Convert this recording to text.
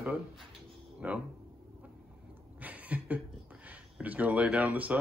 Bud? No? You're just gonna lay down in the sun?